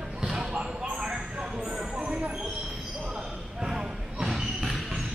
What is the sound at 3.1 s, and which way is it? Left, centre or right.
Basketball bounce, centre.